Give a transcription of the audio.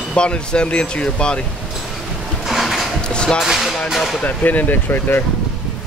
Bonnet assembly into your body. The slot needs to line up with that pin index right there.